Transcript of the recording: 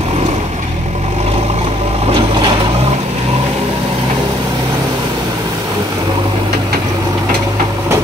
(no speech)